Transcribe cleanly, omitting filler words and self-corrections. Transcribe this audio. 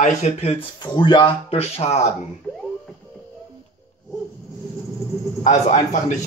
Eichelpilz früher beschaden. Also einfach nicht